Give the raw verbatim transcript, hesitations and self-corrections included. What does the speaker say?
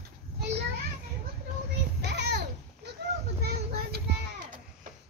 Hello, look at all these bells. Look at all the bells over there.